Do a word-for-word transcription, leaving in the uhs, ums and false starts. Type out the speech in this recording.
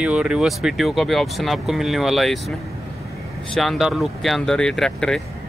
और reverse P T O का भी ऑप्शन आपको मिलने वाला है इसमें। शानदार लुक के अंदर ये ट्रैक्टर है।